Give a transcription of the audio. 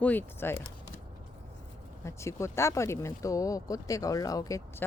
있어요. 지고 따버리면 또 꽃대가 올라오겠죠.